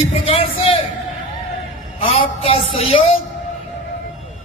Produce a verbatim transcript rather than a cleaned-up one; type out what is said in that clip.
प्रकार से आपका सहयोग।